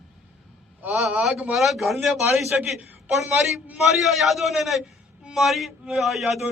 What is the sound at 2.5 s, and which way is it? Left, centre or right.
Speech, centre.